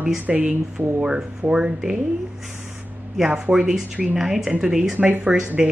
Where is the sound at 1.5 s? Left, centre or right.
Centre.